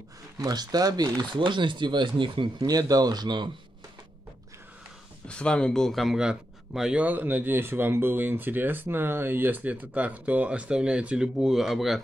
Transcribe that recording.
Масштабе и сложности возникнуть не должно. С вами был Камрад Майор. Надеюсь, вам было интересно. Если это так, то оставляйте любую обратную.